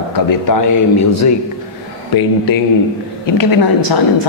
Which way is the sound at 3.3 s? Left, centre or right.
Left.